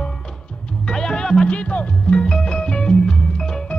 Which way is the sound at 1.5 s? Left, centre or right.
Left.